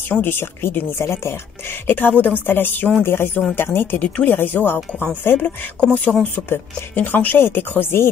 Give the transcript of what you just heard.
Du circuit de mise à la terre. Les travaux d'installation des réseaux Internet et de tous les réseaux à courant faible commenceront sous peu. Une tranchée a été creusée.